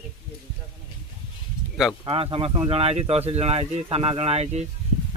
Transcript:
ହଁ, ସମସ୍ତଙ୍କୁ ଜଣାହେଇଛି, ତହସିଲ ଜଣାହେଇଛି, ଥାନା ଜଣାହେଇଛି।